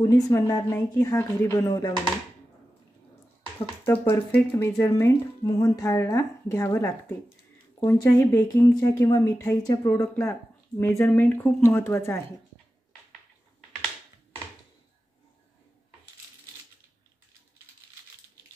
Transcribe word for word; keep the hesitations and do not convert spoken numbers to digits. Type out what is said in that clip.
कुणीच म्हणणार नाही की हा घरी बनवला म्हणून. फक्त परफेक्ट मेजरमेंट मोहनथाळला घ्यावं लागते. कोणत्याही बेकिंगच्या किंवा मिठाईच्या प्रोडक्टला मेजरमेंट खूप महत्त्वाचं आहे.